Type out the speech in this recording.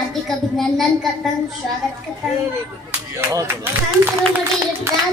हार्दिक अभिनंदन करता हूँ, स्वागत करता हूँ।